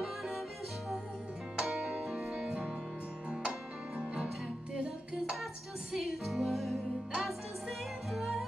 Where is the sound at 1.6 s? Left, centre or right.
Centre.